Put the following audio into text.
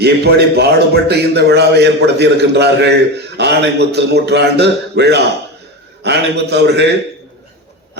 இப்படி பாடுபட்டு இந்த விழாவை ஏற்படுத்தி இருக்கின்றார்கள். ஆனைமுத்து நூற்றாண்டு விழா. ஆனைமுத்து அவர்கள்.